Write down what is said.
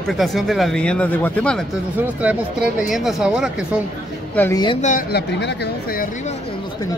Interpretación de las leyendas de Guatemala. Entonces nosotros traemos tres leyendas ahora, que son la leyenda, la primera que vemos allá arriba, es los